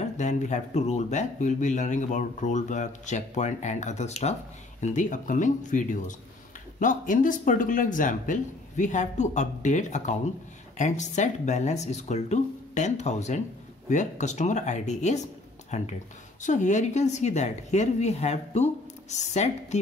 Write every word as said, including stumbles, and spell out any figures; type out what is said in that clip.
Then we have to roll back. We will be learning about rollback, checkpoint and other stuff in the upcoming videos. Now in this particular example, we have to update account and set balance is equal to ten thousand where customer I D is hundred. So here you can see that here we have to set the